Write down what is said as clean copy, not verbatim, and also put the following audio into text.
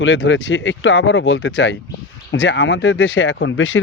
তুলে ধরেছি। একটু আবারও বলতে চাই যে আমাদের দেশে এখন বেশির